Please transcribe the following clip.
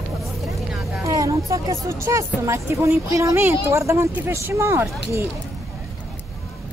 Non so che è successo, ma è tipo un inquinamento, guarda quanti pesci morti.